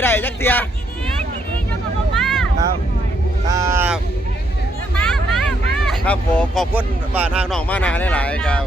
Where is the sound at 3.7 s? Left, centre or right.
Centre.